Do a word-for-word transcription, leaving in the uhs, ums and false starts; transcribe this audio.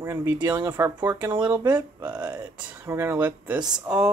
We're gonna be dealing with our pork in a little bit, but we're gonna let this all